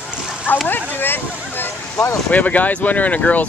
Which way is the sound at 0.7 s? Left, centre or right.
Left.